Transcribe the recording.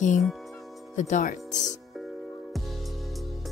The darts.